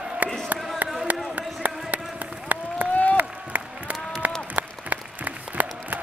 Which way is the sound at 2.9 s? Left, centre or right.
Left.